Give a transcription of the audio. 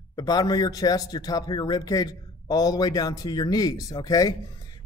The bottom of your chest, your top of your rib cage, all the way down to your knees, okay?